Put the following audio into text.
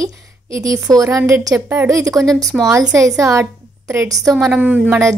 ఇది 400 చెప్పాడు. ఇది కొంచెం స్మాల్ సైజ్. ఆ థ్రెడ్స్తో మనం మన